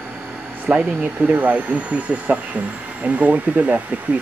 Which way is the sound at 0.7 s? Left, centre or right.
Right.